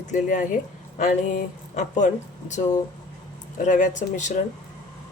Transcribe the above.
घेतलेले आहे आणि आपण जो रव्याचं मिश्रण.